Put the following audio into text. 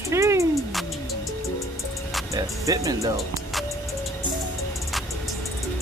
That fitment though.